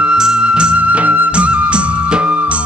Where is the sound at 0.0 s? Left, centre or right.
Centre; by 1.3 s right.